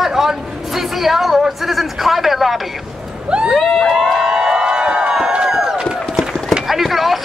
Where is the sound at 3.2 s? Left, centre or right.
Right.